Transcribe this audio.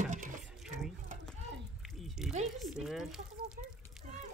کمی.